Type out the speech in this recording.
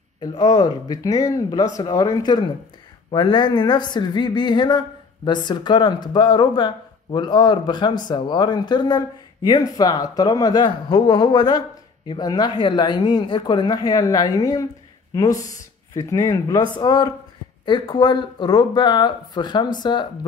ال R ب2 plus ال R internal، وهنلاقي ان نفس ال VB هنا بس ال current بقى ربع وال R ب5 و R internal. ينفع طالما ده هو هو ده، يبقى الناحية اللي على اليمين equal الناحية اللي على اليمين، نص في 2 plus R equal ربع في 5.